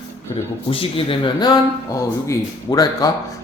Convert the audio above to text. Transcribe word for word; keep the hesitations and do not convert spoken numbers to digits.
그리고 보시게 되면은 어, 여기 뭐랄까?